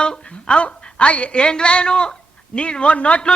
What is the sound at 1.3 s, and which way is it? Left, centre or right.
A man's voice, left.